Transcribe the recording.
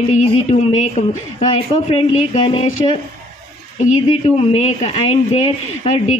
Easy to make, eco-friendly Ganesh, easy to make, and their.